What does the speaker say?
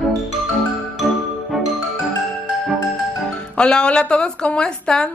Hola, hola a todos, ¿cómo están?